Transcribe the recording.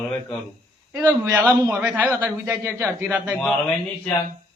હવે કરું. એ તો વહેલા હું મોરવાઈ થાય, અત્યારે હુઈ જાય છે અડધી રાતના એક તો. મોરવાઈ નહીં શાક.